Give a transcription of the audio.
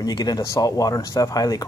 When you get into salt water and stuff, highly